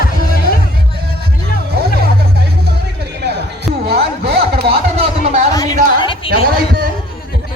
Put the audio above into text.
Okay, అక్కడ sky blue colour, ఇక్కడ ఈ మేడం. 2, 1, గో. అక్కడ వాటర్ తాగుతున్న మేడం మీద ఎవరైతే.